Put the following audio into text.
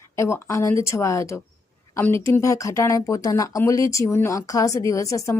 એવો આનંદ છવાયો હતો. આમ નીતિનભાઈ ખટાણાએ પોતાના અમૂલ્ય જીવનનો આ ખાસ દિવસ.